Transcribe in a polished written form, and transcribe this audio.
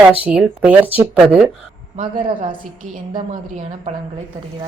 ராசியில் பெயர்ச்சிப்பது மகர ராசிக்கு எந்த மாதிரியான பலன்களை தருகிறார்?